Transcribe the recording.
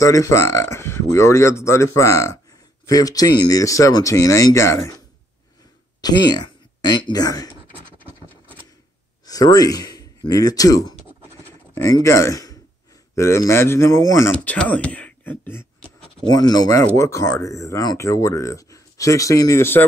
35. We already got the 35. 15 needed 17. Ain't got it. 10. Ain't got it. 3 needed 2. Ain't got it. The magic number 1, I'm telling you. 1, no matter what card it is. I don't care what it is. 16 needed 7.